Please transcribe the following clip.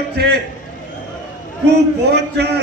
Kuvota.